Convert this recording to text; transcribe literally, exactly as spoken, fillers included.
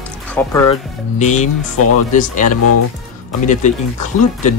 Proper name for this animal. I mean, if they include the